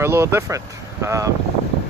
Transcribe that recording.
Are a little different.